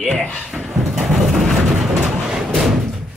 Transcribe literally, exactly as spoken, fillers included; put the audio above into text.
Yeah.